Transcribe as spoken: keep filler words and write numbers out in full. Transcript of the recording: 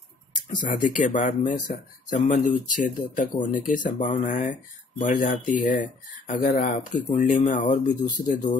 शादी के बाद में संबंध विच्छेद तक होने की संभावनाएं बढ़ जाती है। अगर आपकी कुंडली में और भी दूसरे दोष।